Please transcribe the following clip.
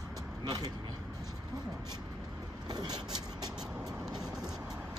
I'm not kicking you.